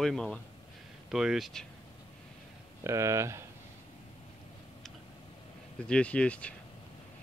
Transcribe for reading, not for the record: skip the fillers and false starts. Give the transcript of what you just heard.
Лоймала. То есть здесь есть.